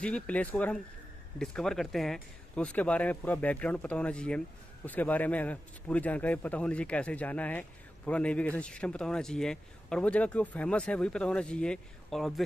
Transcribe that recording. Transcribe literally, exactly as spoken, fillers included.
किसी भी प्लेस को अगर हम डिस्कवर करते हैं तो उसके बारे में पूरा बैकग्राउंड पता होना चाहिए, उसके बारे में पूरी जानकारी पता होनी चाहिए, कैसे जाना है, पूरा नेविगेशन सिस्टम पता होना चाहिए और वो जगह क्यों फेमस है वही पता होना चाहिए। और ऑब्वियस।